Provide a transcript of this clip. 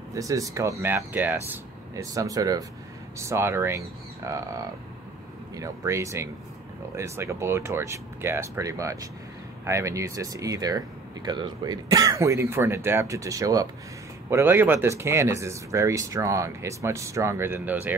This is called MAPP gas. It's some sort of soldering, you know, brazing. It's like a blowtorch gas, pretty much. I haven't used this either because I was waiting for an adapter to show up. What I like about this can is it's very strong. It's much stronger than those air.